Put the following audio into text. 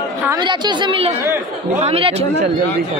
हम चाचू से मिलो, हम चाचू। चल जल्दी चल।